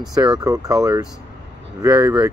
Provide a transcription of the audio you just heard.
Cerakote colors. Very, very